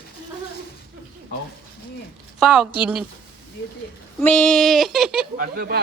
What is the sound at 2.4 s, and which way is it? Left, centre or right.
Child singing, centre.